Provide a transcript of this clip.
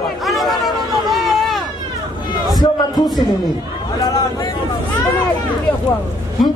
Sio matusi ni nini?